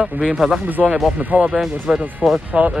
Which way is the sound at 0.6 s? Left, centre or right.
Right.